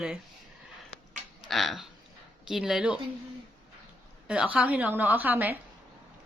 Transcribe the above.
เลย อ่ะ กินเลยลูก เออเอาข้าวให้น้องน้องเอาข้าวไหม